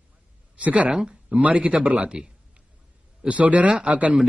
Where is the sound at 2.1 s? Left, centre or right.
Right.